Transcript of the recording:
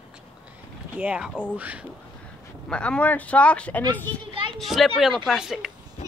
Yeah, oh shoot. I'm wearing socks and it's slippery on the plastic.